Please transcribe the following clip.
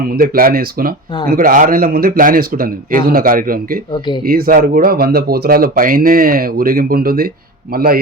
ముందే ప్లాన్ వేసుకున్నా, ఎందుకంటే 6 నెలల ముందే ప్లాన్ వేసుకుంటాను నేను ఏదున్న కార్యక్రమంకి. ఈసారి కూడా 100 పోతురాల పైనే ఊరేగింపు ఉంటుంది. మళ్ళీ.